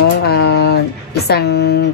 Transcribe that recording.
Isang